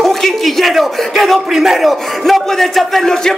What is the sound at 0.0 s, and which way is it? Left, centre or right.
A man's voice, centre.